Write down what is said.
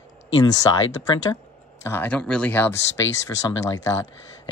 inside the printer. I don't really have space for something like that.